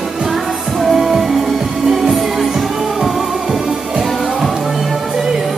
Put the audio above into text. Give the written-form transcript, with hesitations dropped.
I swear this is true, and I owe it all to you.